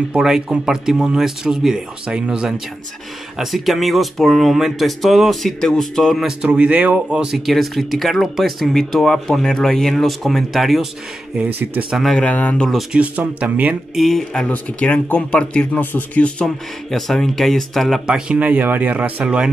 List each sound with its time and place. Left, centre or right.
0.2 s speech: centre
3.3 s speech: centre
6.2 s speech: centre
7.3 s speech: centre
12.2 s speech: left
12.9 s speech: right
13.9 s speech: centre
14.5 s speech: left
15.8 s speech: left
16.2 s speech: left
16.4 s speech: centre
18.0 s speech: centre
18.4 s speech: right